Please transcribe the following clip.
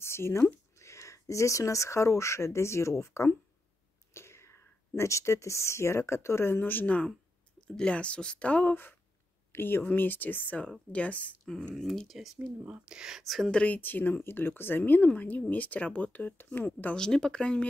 Здесь у нас хорошая дозировка. Значит, это сера, которая нужна для суставов. И вместе с не диосмином, а с хондроитином и глюкозамином они вместе работают, ну, должны, по крайней мере,